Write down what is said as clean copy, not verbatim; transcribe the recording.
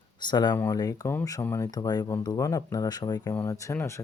আসসালামু আলাইকুম সম্মানিত ভাই বন্ধুগণ, আপনারা সবাই কেমন আছেন? আশা